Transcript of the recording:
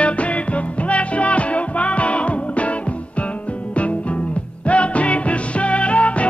They'll take the flesh off your bones. They'll take the shirt off.